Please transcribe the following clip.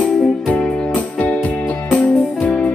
(no speech)